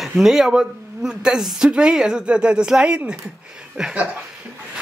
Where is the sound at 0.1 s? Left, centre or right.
Centre.